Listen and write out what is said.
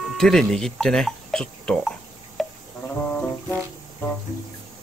手で握ってね、ちょっと。